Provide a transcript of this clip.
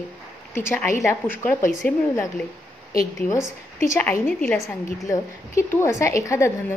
तिच्या आईला पुष्कळ पैसे मिळू लागले. एक दिवस तिच्या आईने तिला सांगितलं की तू असा एखादा धन.